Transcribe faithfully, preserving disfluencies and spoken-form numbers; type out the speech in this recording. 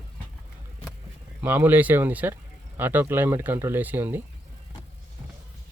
మామూలు ఏసీ ఉంది sir. Auto climate control A C ఉంది.